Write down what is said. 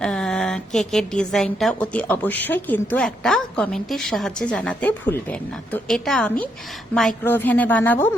কেকের ডিজাইনটা অতি অবশ্যই কিন্তু একটা কমেন্টের সাহায্যে জানাতে ভুলবেন না। তো এটা আমি মাইক্রোওভেনে বানাবো।